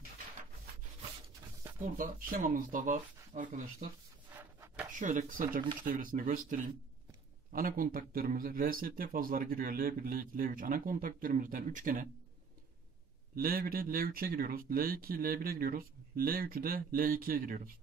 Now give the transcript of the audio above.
Burada şemamız da var arkadaşlar. Şöyle kısaca güç devresini göstereyim. Ana kontaktörümüze RST fazları giriyor. L1, L2, L3. Ana kontaktörümüzden üçgene L1'i L3'e giriyoruz. L2'yi L1'e giriyoruz. L3'ü de L2'ye giriyoruz.